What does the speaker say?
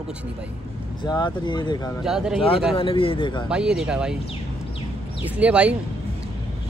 कुछ नहीं भाई। ज़्यादातर यही देखा मैंने, ज़्यादातर यही देखा। मैंने भी यही देखा है भाई, ये देखा है भाई। इसलिए भाई।